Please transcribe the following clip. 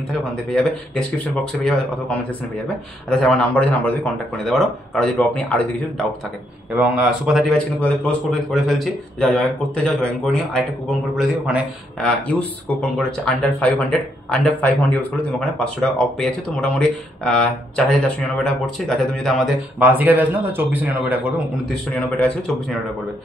থাকে, ওখান থেকে পেয়ে যাবে, ডেসক্রিপশন বক্সে পেয়ে যাবে অথবা কমেন্ট সেকশনে পেয়ে যাবে। আর তাছাড়া আমার নাম্বার আছে, নাম্বার তুমি কন্ট্যাক্ট করে নিতে পারো কারো যদি ড্রপ নিয়ে আরও যদি কিছু ডাউট থাকে। এবং সুপার 30 ব্যাচ কিন্তু কোথাও ক্লোজ করে করে ফেলছি, যারা জয়েন করতে যাও জয়েন করে নিও। আরেকটা কুপন করে বলে দিই, ওখানে ইউজ কুপন করেছে under 500, under 500 use করলে তুমি ওখানে 500 টাকা অফ পেয়ে যাচ্ছ। তো মোটামুটি 4499 টাকা পড়ছে। তাছাড়া তুমি যদি আমাদের বাসদিকের ব্যাচ নাও তাহলে 2499 টাকা পড়বে, 2999 টাকা ছিল, 2499 টাকা পড়বে।